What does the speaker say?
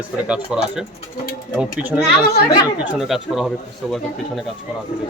করে কাজ করা আছে এবং পিছনে কিন্তু সুন্দর করে পিছনে কাজ করা হবে, খুব করে পিছনে কাজ করা আছে।